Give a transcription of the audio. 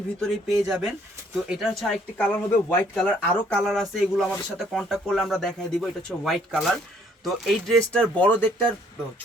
ভিতরেই পেয়ে যাবেন। তো এটা হচ্ছে আরেকটি কালার হবে হোয়াইট কালার। আরও কালার আছে, এগুলো আমাদের সাথে কন্ট্যাক্ট করলে আমরা দেখাই দিব। এটা হচ্ছে হোয়াইট কালার। তো এই ড্রেসটার বড়দেরটার।